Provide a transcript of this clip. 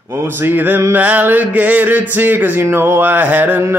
Won't see them alligator tears, 'cause you know I had enough.